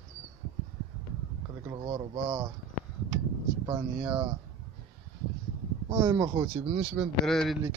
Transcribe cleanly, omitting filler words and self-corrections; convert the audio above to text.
قالك الغربة اسبانيا. المهم اخوتي، بالنسبة للدراري اللي.